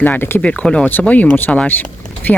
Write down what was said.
Bir koli orta boy yumurtalar.